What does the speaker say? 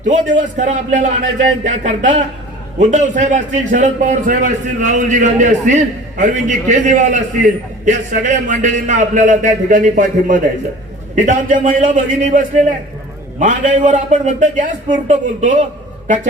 तो दिवस खरा आपल्याला आणायचा आहे. त्याकरता उद्धव साहेब असतील, शरद पवार साहेब असतील, राहुलजी गांधी असतील, अरविंदजी केजरीवाल असतील, या सगळ्या मंडळींना आपल्याला त्या ठिकाणी पाठिंबा द्यायचा. इथं आमच्या महिला भगिनी बसलेल्या आहेत. महागाईवर आपण फक्त गॅस पुरतं बोलतो का?